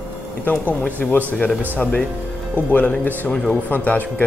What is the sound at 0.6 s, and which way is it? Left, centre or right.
A man's voice, left.